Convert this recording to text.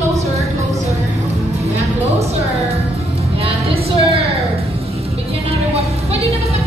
Closer, closer. Yan, closer. Yan, deserve. Bigyan ng reward. Pwede naman.